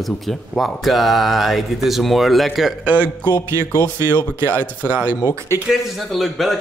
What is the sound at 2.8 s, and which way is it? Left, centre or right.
Speech, right.